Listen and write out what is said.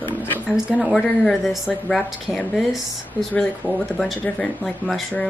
I was gonna order her this like wrapped canvas. It was really cool with a bunch of different like mushrooms.